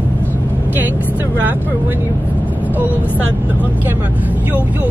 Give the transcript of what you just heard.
Gangster rapper when you all of a sudden on camera. Yo, yo.